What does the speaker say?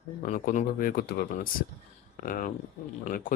মানে কোনোভাবে এ করতে পারবে না, মানে।